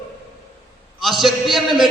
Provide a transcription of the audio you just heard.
ಆ ಶಕ್ತಿಯನ್ನು.